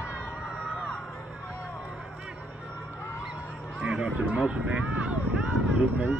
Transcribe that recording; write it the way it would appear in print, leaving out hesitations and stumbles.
Hand off to the motion man. Juke move.